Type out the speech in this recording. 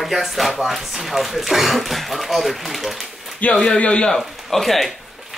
Guest stop on to see how it fits on other people. Yo, yo, yo, yo. Okay.